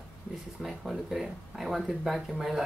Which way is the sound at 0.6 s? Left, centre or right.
Centre.